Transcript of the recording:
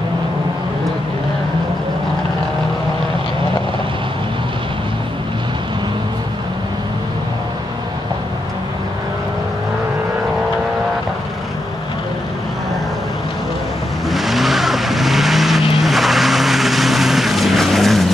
(no speech)